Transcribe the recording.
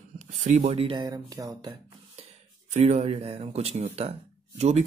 Free body diagram क्या होता है? Free body diagram कुछ नहीं होता, जो भी।